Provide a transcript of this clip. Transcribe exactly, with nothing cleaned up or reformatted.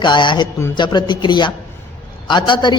काय आहेत तुमच्या प्रतिक्रिया? आता तरी.